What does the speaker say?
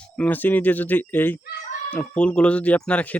চিনি দিয়ে যদি এই ফুলগুলো যদি আপনারা খেতে।